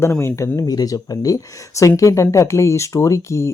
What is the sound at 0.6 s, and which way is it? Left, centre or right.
Speech, left.